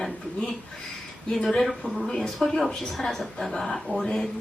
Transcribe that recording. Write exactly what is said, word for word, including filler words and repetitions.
분이 이 노래를 부른 후에 소리 없이 사라졌다가 오랜.